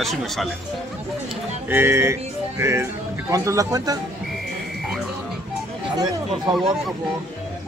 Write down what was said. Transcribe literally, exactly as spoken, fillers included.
Así me sale. Eh, eh, ¿Cuánto es la cuenta? A ver, por favor, por favor.